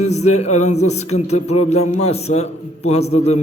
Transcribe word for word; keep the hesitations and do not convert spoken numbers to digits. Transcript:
Sizde aranızda sıkıntı, problem varsa bu hazırladığım